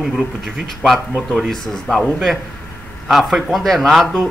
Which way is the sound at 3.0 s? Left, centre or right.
Centre.